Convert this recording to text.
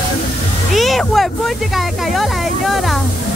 ¡Hijo de puchica, se cayó la señora!